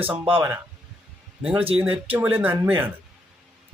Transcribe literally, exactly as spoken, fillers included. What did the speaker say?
സംഭാവന, നിങ്ങൾ ചെയ്യുന്ന ഏറ്റവും വലിയ നന്മയാണ്.